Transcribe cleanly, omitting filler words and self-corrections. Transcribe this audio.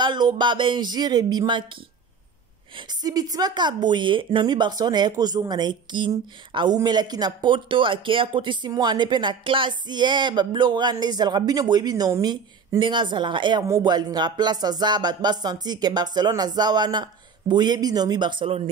Aloba bainjure ebimaki sibitimaka boye. Naomi Barcelone ayaki kozonga na ye Kini, awumelaki na Poto, akei akotisi mwana mpe na klasi ye babiloko kaka nde ezalaka. Bino boyebi Naomi ndenge azalaka, aire mo boye alingaka place aza, bato basentir ke Barcelone aza wana. Boyebi Naomi Barcelone.